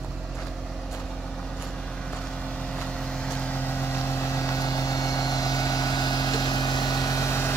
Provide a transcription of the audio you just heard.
(no speech)